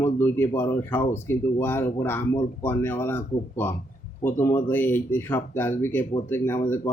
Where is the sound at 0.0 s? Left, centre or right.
Centre.